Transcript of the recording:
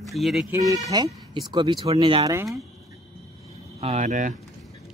ये देखिए एक है, इसको अभी छोड़ने जा रहे हैं। और।